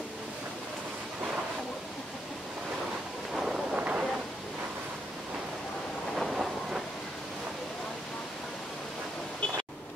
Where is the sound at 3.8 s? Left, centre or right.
Right.